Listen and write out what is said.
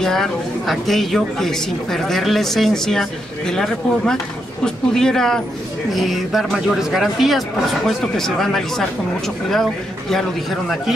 Aquello que sin perder la esencia de la reforma, pues pudiera dar mayores garantías. Por supuesto que se va a analizar con mucho cuidado, ya lo dijeron aquí.